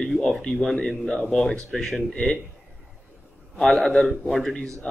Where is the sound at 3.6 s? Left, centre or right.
Centre.